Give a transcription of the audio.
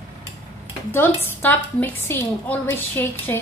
Don't stop mixing. Always shake, shake.